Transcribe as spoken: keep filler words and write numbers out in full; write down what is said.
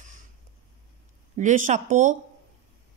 Le chapeau.